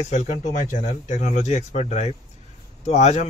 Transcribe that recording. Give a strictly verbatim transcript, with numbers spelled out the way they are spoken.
Welcome to my channel Technology Expert Drive. तो आज हम।